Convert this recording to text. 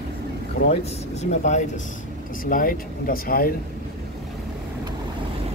Kreuz ist immer beides, das Leid und das Heil.